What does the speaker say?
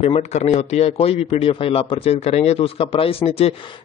Payment करनी होती है। कोई भी PDF file आप परचेज करेंगे तो उसका प्राइस नीचे